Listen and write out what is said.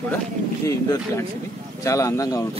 కూడా ఇది indoor plants, ఇవి చాలా అందంగా ఉంటుంది.